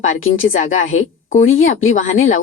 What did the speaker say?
पार्किंगची जागा आहे. कोणीही आपली वाहने लावू.